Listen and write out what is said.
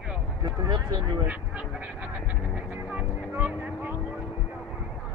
Get the hips into it.